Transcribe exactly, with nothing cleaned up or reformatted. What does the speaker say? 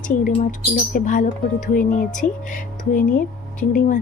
চিংড়ি মাছগুলোকে ভালো করে ধুয়ে নিয়েছি। ধুয়ে নিয়ে চিংড়ি মাছ।